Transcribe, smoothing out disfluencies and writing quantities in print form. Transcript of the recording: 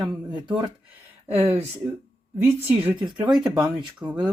Там торт. Відсіжуйте, відкривайте баночку.